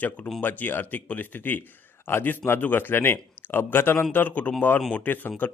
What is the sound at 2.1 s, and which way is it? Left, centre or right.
Speech, left.